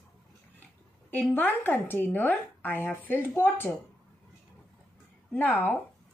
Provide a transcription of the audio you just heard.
In one container, I have filled water. Now,